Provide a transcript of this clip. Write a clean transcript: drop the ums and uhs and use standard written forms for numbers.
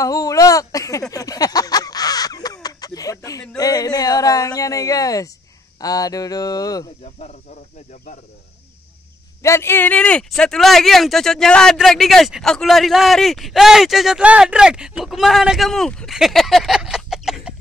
Hulek. Ini orangnya nih guys. Aduh, duh. Jabar, sorotnya jabar. Dan ini nih satu lagi yang cocotnya ladrak nih guys. Aku lari-lari. Cocot ladrak, mau kemana kamu?